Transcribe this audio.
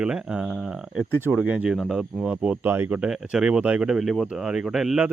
എത്തിച്ചു കൊടുക്കുകയും ചെയ്യുന്നുണ്ട്. അത് പോത്തായിക്കോട്ടെ, ചെറിയ പോത്തായിക്കോട്ടെ, വലിയ പോത്തായിക്കോട്ടെ, എല്ലാ.